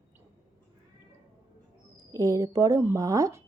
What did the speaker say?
এরপর মা।